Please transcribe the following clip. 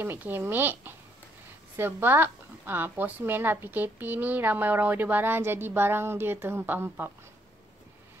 Kemek-kemek. Sebab postman lah, PKP ni ramai orang order barang, jadi barang dia terhempap-hempap.